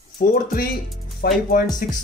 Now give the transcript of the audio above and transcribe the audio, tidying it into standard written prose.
435.6।